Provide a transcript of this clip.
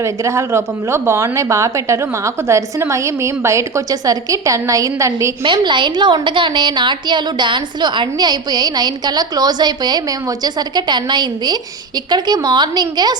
విగ్రహాల రూపంలో బాగున్నాయి, బాగా పెట్టారు. మాకు దర్శనం అయ్యి మేము బయటకు వచ్చేసరికి 10 అయ్యిందండి. మేము లైన్లో ఉండగానే నాట్యాలు, డాన్సులు అన్నీ అయిపోయాయి. 9 కల్లా క్లోజ్ అయిపోయాయి. మేము వచ్చేసరికి 10 అయింది. ఇక్కడికి మార్నింగే.